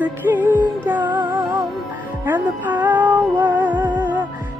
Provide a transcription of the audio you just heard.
The kingdom and the power.